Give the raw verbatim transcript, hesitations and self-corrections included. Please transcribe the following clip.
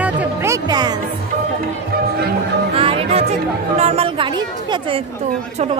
হচ্ছে break dance, আর এটা হচ্ছে নর্মাল গাড়ি, ঠিক আছে? তো ছোট।